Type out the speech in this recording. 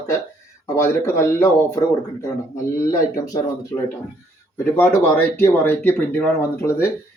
അപ്പോൾ അതിലൊക്കെ നല്ല ഓഫർ കൊടുക്കുന്നുണ്ട് കേട്ടോ. നല്ല ഐറ്റംസാണ് വന്നിട്ടുള്ളത് കേട്ടോ. ഒരുപാട് വെറൈറ്റി വെറൈറ്റി പ്രിന്റുകളാണ് വന്നിട്ടുള്ളത്.